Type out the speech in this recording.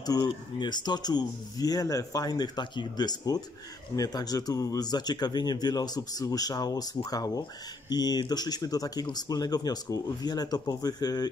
Tu stoczył wiele fajnych takich dysput, także tu z zaciekawieniem wiele osób słyszało, słuchało i doszliśmy do takiego wspólnego wniosku. Wiele topowych